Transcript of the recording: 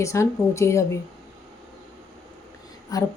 Station পৌঁছে যাবে। আর।